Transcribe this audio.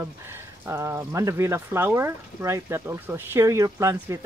Mandevilla flower, right? That also share your plants with